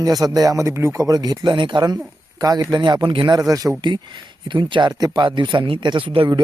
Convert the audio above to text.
सध्या यामध्ये blue copper घेतलं नाही, कारण का घेतलं नाही, आपण घेणारच आहे शेवटी इथून 4 ते 5 दिवसांनी, त्याचासुद्धा व्हिडिओ.